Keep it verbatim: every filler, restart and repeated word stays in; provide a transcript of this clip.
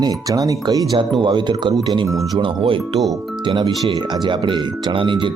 અને ચણાની કઈ જાતનું વાવેતર કરવું તેની મૂંઝવણ હોય તો તેના વિશે આજે આપણે ચણાની જે.